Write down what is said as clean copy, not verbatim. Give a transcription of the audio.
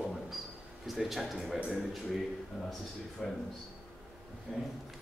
Because they're chatting about their literary and artistic friends. Okay?